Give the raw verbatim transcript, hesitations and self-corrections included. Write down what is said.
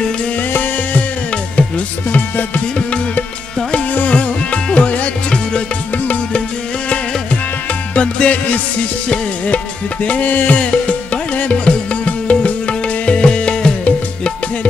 वे। रुस्तम दा दिल ताइयों होया चूरो चूर वे। बंदे इस शहर दे बड़े मगरूर वे। इत्थे।